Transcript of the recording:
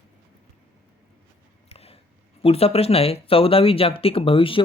पुढचा प्रश्न आहे, 14वी जागतिक भविष्य.